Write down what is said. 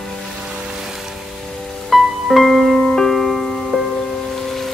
(no speech)